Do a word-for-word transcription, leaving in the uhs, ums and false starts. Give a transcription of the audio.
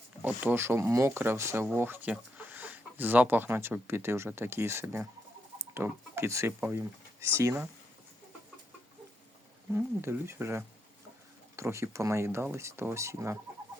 Ото, що мокре все, вогке, запах почав піти вже такий собі. То підсипав їм сіна. Ну, дивлюсь, вже трохи понаїдались того сіна.